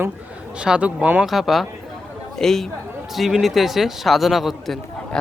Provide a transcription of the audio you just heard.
সাধক বামাক্ষ্যাপা এই ত্রিবেণীতে এসে সাধনা করতেন।